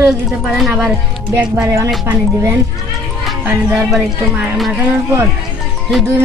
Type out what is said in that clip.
দিতে পারেন, আবার একবারে অনেক পানি দিবেন। পানি দেওয়ার পর একটু মাখানোর পর যদি 2